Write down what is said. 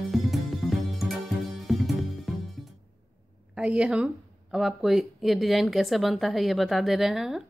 आइए हम अब आपको ये डिज़ाइन कैसे बनता है ये बता दे रहे हैं।